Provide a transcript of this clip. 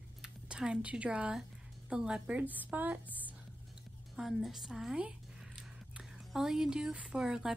Time to draw the leopard spots on this eye. All you do for